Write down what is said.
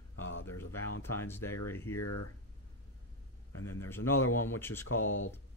There's a Valentine's Day right here. And then there's another one which is called